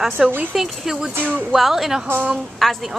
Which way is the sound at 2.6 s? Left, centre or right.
Centre.